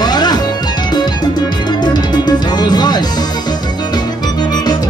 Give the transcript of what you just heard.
Bora! Somos nós!